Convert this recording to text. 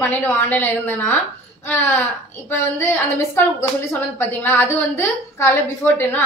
பண்ணிடுவேன் ஆன்லைன்ல இருந்தேன்னா. இப்போ வந்து அந்த மிஸ் கால் கொடுக்க சொல்லி சொன்னது பார்த்தீங்களா, அது வந்து காலைல பிஃபோர் 10.